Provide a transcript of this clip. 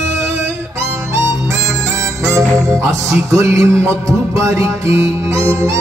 ଆସିଗଲି ମଧୁବାରିକି।